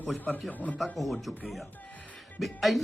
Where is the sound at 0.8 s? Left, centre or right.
Centre.